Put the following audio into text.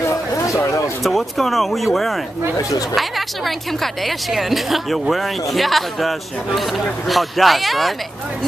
So what's going on? Who are you wearing? I'm actually wearing Kim Kardashian. You're wearing Kim Kardashian. Oh, Dash, right?